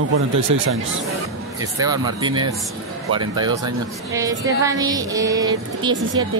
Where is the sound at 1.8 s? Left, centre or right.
Centre.